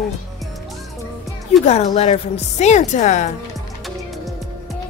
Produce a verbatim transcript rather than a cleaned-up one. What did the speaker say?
You got a letter from Santa.